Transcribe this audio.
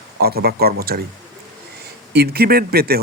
অথবা কর্মচারী। ইনক্রিমেন্ট পেতে।